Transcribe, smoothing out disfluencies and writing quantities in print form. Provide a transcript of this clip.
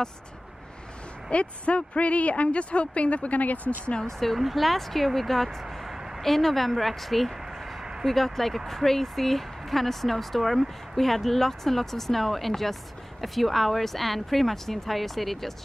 It's so pretty. I'm just hoping that we're gonna get some snow soon. Last year we got, in November actually, we got like a crazy kind of snowstorm. We had lots and lots of snow in just a few hours, and pretty much the entire city just